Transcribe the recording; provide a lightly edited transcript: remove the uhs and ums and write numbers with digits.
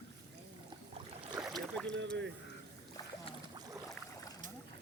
চলে যাবে।